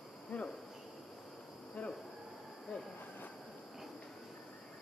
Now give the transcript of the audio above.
Hero. Hero. Hey.